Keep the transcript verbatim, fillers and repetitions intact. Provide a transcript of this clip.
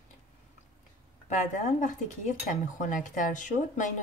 بعدا وقتی که یک کمی خنک‌تر شد، من اینو.